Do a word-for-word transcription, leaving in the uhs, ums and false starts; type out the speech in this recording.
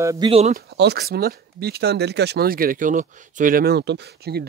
Bidonun alt kısmından bir iki tane delik açmanız gerekiyor. Onu söylemeyi unuttum. Çünkü